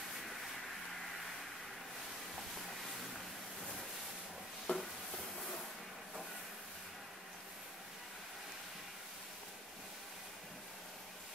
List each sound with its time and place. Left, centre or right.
4.7 s stir: left